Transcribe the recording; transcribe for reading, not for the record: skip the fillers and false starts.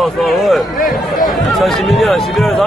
서울 2011년 11월.